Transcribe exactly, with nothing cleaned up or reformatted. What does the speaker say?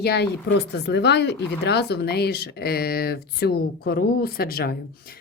Я її просто зливаю і відразу в неї ж е, в цю кору саджаю.